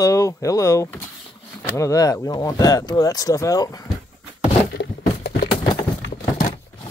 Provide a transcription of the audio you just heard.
Hello, hello. None of that. We don't want that. Throw that stuff out.